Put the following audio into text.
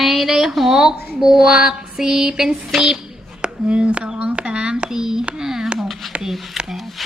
ได้ 6 บวก 4 เป๋น 10 หนึ่ง สอง สาม สี่ ห้า หก เจ็ด แปด